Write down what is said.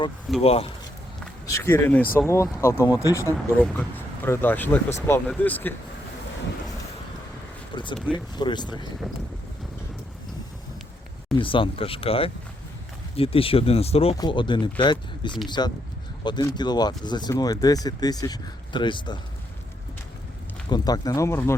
2. Шкіряний салон, автоматична коробка передач, легкосплавні диски, прицепний пристрій. Nissan Qashqai 2011 року, 1,5, 81 кВт за ціною 10 300. Контактний номер.